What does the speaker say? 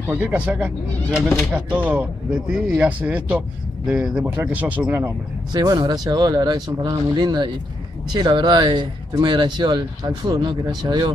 Cualquier casaca, realmente dejas todo de ti y hace esto de demostrar que sos un gran hombre. Sí, bueno, gracias a vos, la verdad que son palabras muy lindas y sí, la verdad estoy muy agradecido al fútbol, ¿no? Que gracias a Dios.